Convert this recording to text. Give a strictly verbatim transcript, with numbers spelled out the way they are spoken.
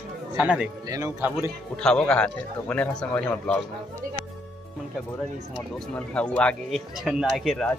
खाना रे लेना उठाबो रे उठाबो का हाथ है। तो बने रहा संगवारी हमारे ब्लॉग में। मन का गोरा जी हमारे दोस्त मन है वो आगे एक जन आगे राज।